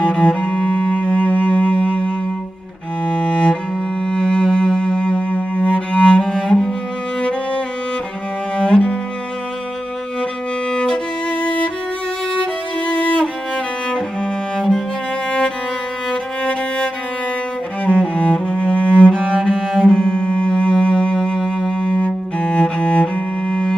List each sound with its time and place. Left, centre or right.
0.0 s cello: left
3.1 s music: left
5.3 s cello: left
6.3 s cello: centre
8.5 s cello: left
10.7 s violin: left
11.4 s music: left
12.8 s music: left
16.1 s music: left
17.8 s cello: left
19.5 s cello: centre
19.9 s music: left
23.5 s music: centre